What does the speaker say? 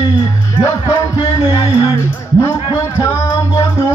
Love company, look what I'm gonna do.